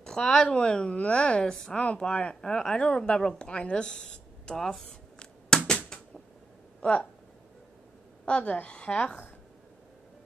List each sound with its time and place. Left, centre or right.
0.0 s speech: centre
1.4 s a woman's voice: centre
2.0 s a woman's voice: left
5.5 s a sound: centre
5.9 s cupboard open or close: centre
6.8 s speech: left
8.3 s speech: left